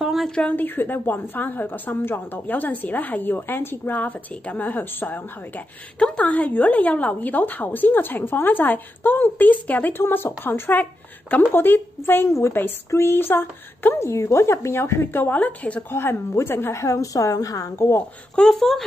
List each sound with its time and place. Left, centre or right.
0.0 s a sound: centre
0.3 s a woman's voice: centre
0.6 s a woman's voice: left
5.9 s a woman's voice: centre; by 15.2 s left
15.2 s a woman's voice: left
15.9 s a woman's voice: left
18.3 s speech: centre